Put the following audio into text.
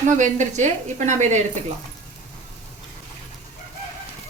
வெந்துருச்சு. இப்போ நம்ம இதை எடுத்துக்கலாம்.